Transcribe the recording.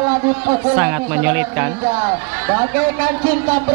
Sangat menyulitkan. Bagaikan cinta.